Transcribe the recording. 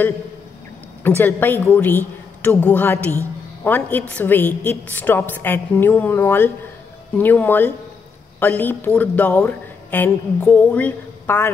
Jalpaiguri to Guwahati. On its way, it stops at New Mall, Alipurduar and Goalpara.